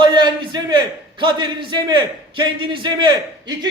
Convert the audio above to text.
Hayalinize mi? Kaderinize mi? Kendinize mi? İki